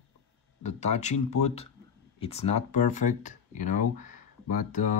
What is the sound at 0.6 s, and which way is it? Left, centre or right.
Speech, centre.